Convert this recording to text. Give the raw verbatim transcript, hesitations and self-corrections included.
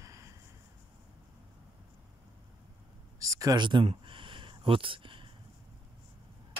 С каждым вот.